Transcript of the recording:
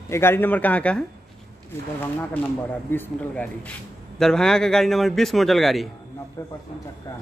ये गाड़ी नंबर कहाँ का है? ये दरभंगा का नंबर है, 20 मॉडल गाड़ी। दरभंगा का गाड़ी नंबर 20 मॉडल गाड़ी। 90% चक्का।